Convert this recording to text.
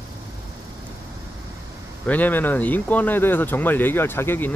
왜냐면은 인권에 대해서 정말 얘기할 자격이 있는